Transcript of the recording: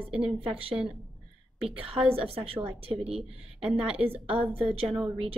An infection because of sexual activity, and that is of the genital region.